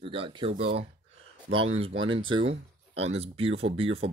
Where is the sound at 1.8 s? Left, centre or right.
Right.